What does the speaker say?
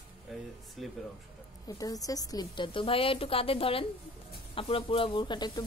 এই স্লিপের অংশটা, এটা হচ্ছে স্লিপটা। তো ভাইয়া একটু কাঁধে ধরেন, আপুরা পুরো বোরখাটা একটু।